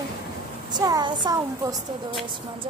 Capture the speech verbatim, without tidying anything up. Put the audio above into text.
C'è, sa un posto dove si mangia.